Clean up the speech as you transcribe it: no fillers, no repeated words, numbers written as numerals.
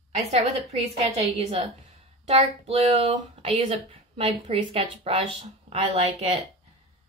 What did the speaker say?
I start with a pre-sketch. I use a dark blue. I use my pre-sketch brush. I like it.